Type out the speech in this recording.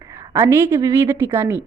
अनेक विविध ठिकाणी.